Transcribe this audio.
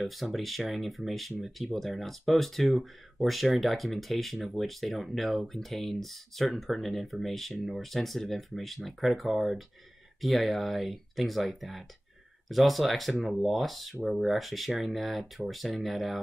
Of somebody sharing information with people they're not supposed to, or sharing documentation of which they don't know contains certain pertinent information or sensitive information like credit cards, PII, things like that. There's also accidental loss, where we're actually sharing that or sending that out.